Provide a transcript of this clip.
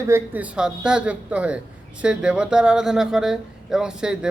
ব্যক্তি শ্রদ্ধাযুক্ত হয়ে সেই দেবতার আরাধনা করে এবং সেই।